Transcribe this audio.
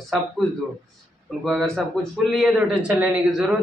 सब कुछ दो उनको। अगर सब कुछ फुल लिए तो टेंशन लेने की ज़रूरत।